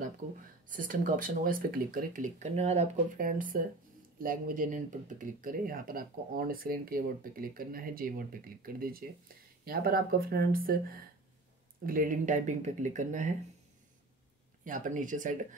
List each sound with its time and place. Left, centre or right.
0.7 s speech: right
14.6 s speech: right